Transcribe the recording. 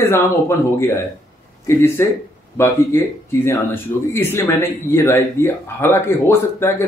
निज़ाम open हो गया है कि जिससे बाकी के चीज़ें आना शुरू होगी, इसलिए मैंने ये राय दी। हालांकि हो सकता है कि।